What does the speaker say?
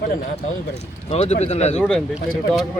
తర్వాత చూపిస్తాను. చూడండి మీరు డాక్యుమెంట్.